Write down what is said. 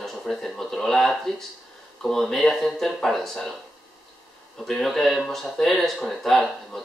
Nos ofrece el Motorola Atrix como media center para el salón. Lo primero que debemos hacer es conectar el